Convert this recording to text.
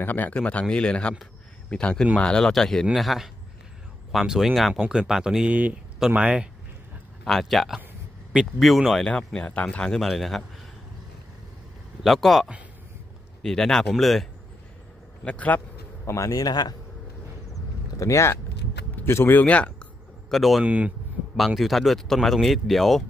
นะครับเนี่ยขึ้นมาทางนี้เลยนะครับ มีทางขึ้นมาแล้วเราจะเห็นนะฮะ ความสวยงามของเขื่อนปานตอนนี้ต้นไม้ อาจจะ ปิดวิวหน่อยนะครับเนี่ยตามทางขึ้นมาเลยนะครับ แล้วก็ นี่ด้านหน้าผมเลย นะครับ ประมาณนี้นะฮะ ตอนนี้ จุดชมวิวตรงเนี้ย ก็โดนบังทิวทัศน์ด้วยต้นไม้ตรงนี้เดี๋ยว